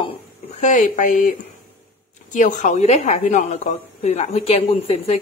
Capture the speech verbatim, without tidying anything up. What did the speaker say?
เคยไป เกี่ยวเขาอยู่ได้ค่ะพี่น้องแล้วก็คือละเพื่อแกงบุญเส้นใส่